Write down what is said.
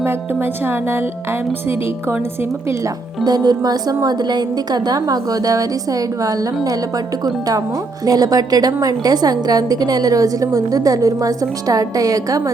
Back to my channel. I'm Siri Konaseema పిల్ల. ధనుర్మాసం మొదలైంది కదా, మా గోదావరి సైడ్ వాళ్ళం నెల పట్టుకుంటాము. నెల పట్టడం అంటే సంక్రాంతికి నెల రోజుల ముందు ధనుర్మాసం స్టార్ట్ అయ్యాక.